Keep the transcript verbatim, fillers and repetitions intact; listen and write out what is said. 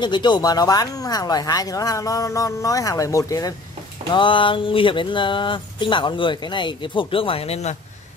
Những cái chỗ mà nó bán hàng loại hai thì nó nó nó nói hàng loại một thì nó nguy hiểm đến uh, tính mạng con người. Cái này cái phục trước mà nên là.